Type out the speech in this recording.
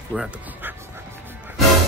We're at the.